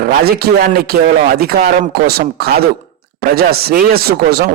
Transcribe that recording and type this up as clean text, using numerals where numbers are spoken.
రాజకీయాన్ని కేవలం అధికారం కోసం కాదు, ప్రజా శ్రేయస్సు కోసం.